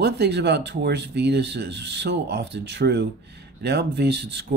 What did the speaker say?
One thing about Taurus Venus is so often true. Now Venus in